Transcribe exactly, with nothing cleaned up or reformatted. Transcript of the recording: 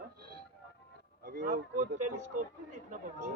अभी वो आपको टेलीस्कोप नहीं देखना।